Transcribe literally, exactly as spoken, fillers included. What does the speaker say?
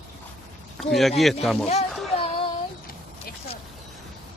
Y aquí estamos.